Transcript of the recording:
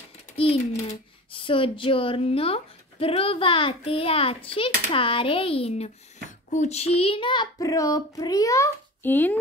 In soggiorno, provate a cercare in cucina proprio. In?